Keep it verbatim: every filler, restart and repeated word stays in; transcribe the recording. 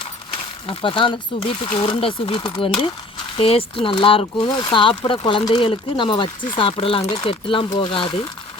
அப்போ தான் அந்த சுவீட்டுக்கு, உருண்டை சுவீட்டுக்கு வந்து டேஸ்ட் நல்லாயிருக்கும். சாப்பிட குழந்தைகளுக்கு நம்ம வச்சு சாப்பிடலாங்க, கெட்டுலாம் போகாது.